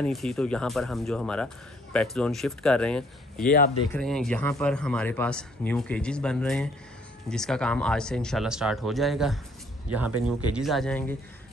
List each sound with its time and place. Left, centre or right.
0.0 s speech: centre
3.4 s speech: left
3.9 s speech: centre